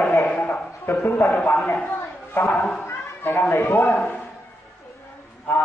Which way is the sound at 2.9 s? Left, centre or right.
Left.